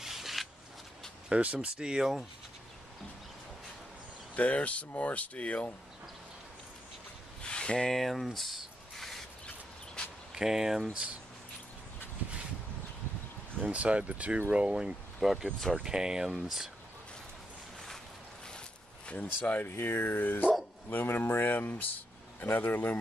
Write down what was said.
There's some steel. There's some more steel. Cans. Cans. Inside the two rolling buckets are cans. Inside here is aluminum rims, another aluminum.